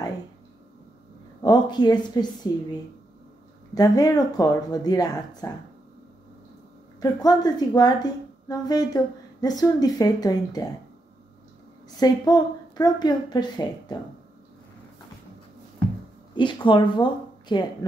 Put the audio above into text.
Occhi espressivi, davvero corvo di razza. Per quanto ti guardi, non vedo nessun difetto in te. Sei proprio perfetto. Il corvo, che